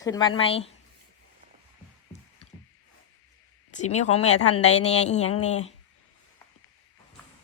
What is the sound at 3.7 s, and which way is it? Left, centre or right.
Speech, centre.